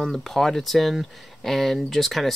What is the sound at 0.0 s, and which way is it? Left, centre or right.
Speech, centre.